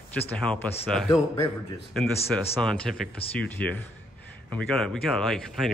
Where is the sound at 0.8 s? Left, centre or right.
Centre.